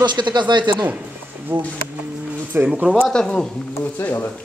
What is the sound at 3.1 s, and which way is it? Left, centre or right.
Speech, centre.